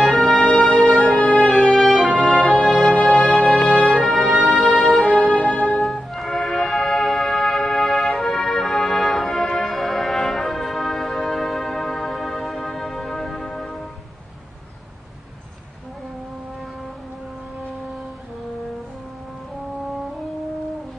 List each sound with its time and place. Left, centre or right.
0.2 s music: centre
5.4 s music: centre
5.8 s music: centre